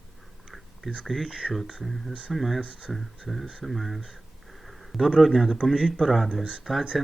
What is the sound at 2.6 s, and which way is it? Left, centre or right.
Speech, right.